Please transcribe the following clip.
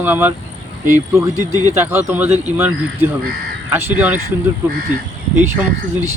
আমার এই প্রকৃতির দিকে তাকাও, তোমাদের ইমান বৃদ্ধি হবে। আসলে অনেক সুন্দর প্রকৃতি। এই সমস্ত জিনিস।